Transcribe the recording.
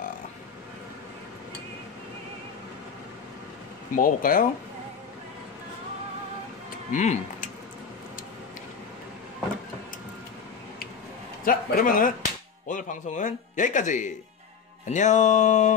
먹어볼까요? 자, 그러면은 오늘 방송은 여기까지. 안녕.